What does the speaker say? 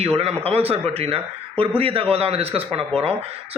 வீடியோவில் நம்ம கமல் சார் பற்றின ஒரு புதிய தகவல் தான் வந்து டிஸ்கஸ் பண்ண போகிறோம். ஸோ.